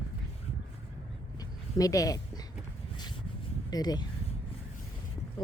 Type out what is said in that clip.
ไม่แดด ดูดิ